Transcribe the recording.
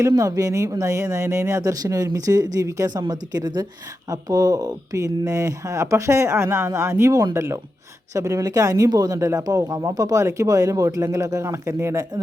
നവ്യേനെയും നയനേനെയും ആദർശിനെയും ഒരുമിച്ച് ജീവിക്കാൻ സമ്മതിക്കരുത്. അപ്പോൾ പിന്നെ പക്ഷേ അനി പോകണ്ടല്ലോ, ശബരിമലയ്ക്ക് അനിയും പോകുന്നുണ്ടല്ലോ. അപ്പോൾ അമ്മ ഇപ്പോൾ കൊലയ്ക്ക് പോയാലും പോയിട്ടില്ലെങ്കിലൊക്കെ കണക്ക് തന്നെയാണ്.